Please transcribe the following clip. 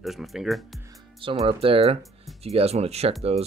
There's my finger. Somewhere up there. If you guys want to check those